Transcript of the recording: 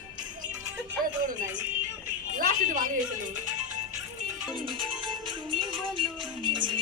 Last একটু ভালো হয়েছিল। তুমি বলো।